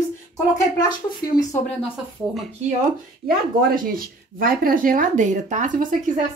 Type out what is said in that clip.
Coloquei plástico filme sobre a nossa forma aqui, ó. E agora, gente, vai pra geladeira, tá? Se você quiser.